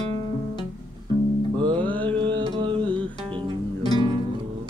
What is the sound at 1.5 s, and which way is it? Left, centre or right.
Music, centre.